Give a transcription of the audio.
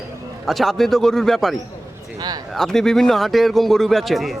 আচ্ছা, আপনি তো গরুর ব্যাপারী, আপনি বিভিন্ন হাটে এরকম গরু বেচেন।